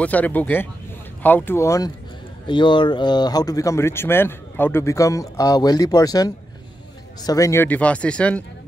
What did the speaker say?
बहुत सारे book हैं, how to earn your, how to become rich man, how to become a wealthy person, 7 year devastation.